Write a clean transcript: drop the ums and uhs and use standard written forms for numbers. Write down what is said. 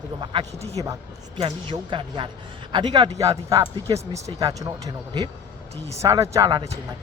ပြီးတော့မှ Ekitike ပါပြန်ပြီးရုန်းကန်နေရတယ်အဓိကဒီရာသီက biggest mistake ကကျွန်တော်အထင်တော့ဗလေဒီဆာလာကျလာတဲ့ချိန်မှာ။